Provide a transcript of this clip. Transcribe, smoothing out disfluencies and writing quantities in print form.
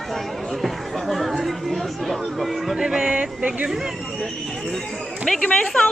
Evet, Begüm. Begüm el.